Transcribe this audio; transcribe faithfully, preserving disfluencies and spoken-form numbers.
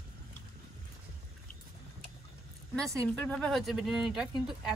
না, সিম্পল ভাবে হয়েছে বিরিয়ানিটা, কিন্তু।